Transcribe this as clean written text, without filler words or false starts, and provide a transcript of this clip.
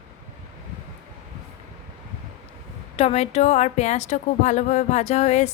Tomato আর পেঁয়াজটা খুব ভালোভাবে ভাজা হয়ে।